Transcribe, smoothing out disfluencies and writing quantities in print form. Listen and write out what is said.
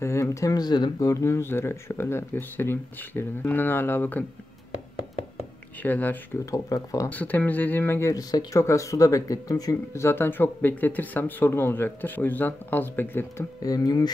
Temizledim. Gördüğünüz üzere şöyle göstereyim dişlerini. Bundan hala bakın şeyler çıkıyor, toprak falan. Nasıl temizlediğime gelirsek çok az suda beklettim. Çünkü zaten çok bekletirsem sorun olacaktır. O yüzden az beklettim. Yumuş.